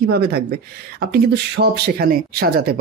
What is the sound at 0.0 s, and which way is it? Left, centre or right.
Speech, right.